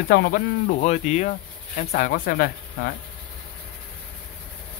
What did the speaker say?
Bên trong nó vẫn đủ hơi tí, em xả các bác xem đây. Đấy.